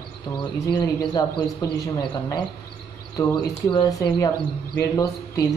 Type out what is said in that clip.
तो इसी तरीके से आपको इस पोजीशन में करना है। तो इसकी वजह से भी आप वेट लॉस तेज़ी।